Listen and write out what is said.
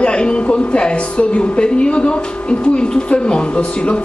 In un contesto di un periodo in cui in tutto il mondo si lottava.